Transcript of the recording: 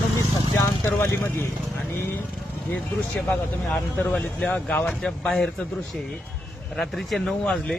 मी सध्या आंतरवालीमध्ये आहे आणि हे दृश्य बघा तुम्ही, आंतरवालीतल्या गावाच्या बाहेरचं दृश्य आहे. रात्रीचे 9 वाजले.